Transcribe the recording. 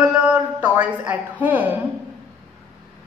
Similar toys at home.